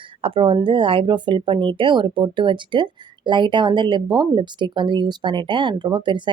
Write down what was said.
அப்புறம் வந்து eyebrow fill பண்ணிவிட்டு ஒரு பொட்டு வச்சுட்டு லைட்டாக வந்து lip balm, lipstick வந்து யூஸ் பண்ணிட்டேன். அண்ட் ரொம்ப பெருசாக.